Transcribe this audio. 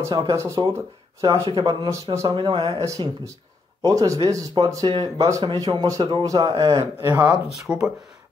Ser uma peça solta, você acha que é barulho na suspensão e não é, é simples. Outras vezes pode ser basicamente um amortecedor errado, desculpa.